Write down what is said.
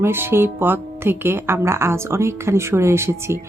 সেই পথ থেকে আমরা আজ অনেকখানি সরে এসেছি।